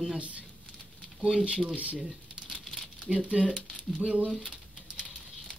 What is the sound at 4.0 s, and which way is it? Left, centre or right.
Speech, right.